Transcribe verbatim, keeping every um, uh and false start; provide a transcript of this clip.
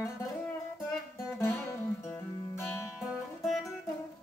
(no speech)